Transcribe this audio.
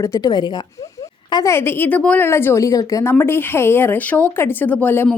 കൊടുത്തിട്ട് വരിക. അതായത് ഇതുപോലുള്ള ജോലികൾക്ക് നമ്മുടെ ഈ ഹെയർ ഷോക്ക് അടിച്ചതുപോലെ.